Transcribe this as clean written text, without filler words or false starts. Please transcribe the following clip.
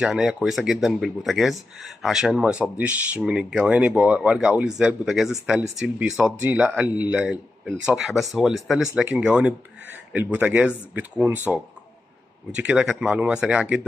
عناية كويسة جدا بالبوتاجاز عشان ما يصديش من الجوانب. وارجع أقول إزاي البوتاجاز stainless steel بيصدي، لا السطح بس هو الستانلس، لكن جوانب البوتاجاز بتكون صاج. ودي كده كانت معلومة سريعة جدا.